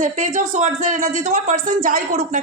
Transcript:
Page of সোয়ার্ডসের energy, তোমার person যাই করুক না।